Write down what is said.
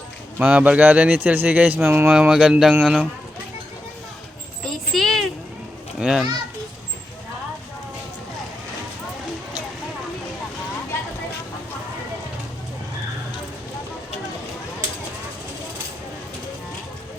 Mga barkada ni Chelsea guys, mga magandang ano. Daisy! Ayan.